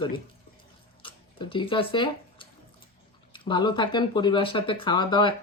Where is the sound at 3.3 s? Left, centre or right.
Centre.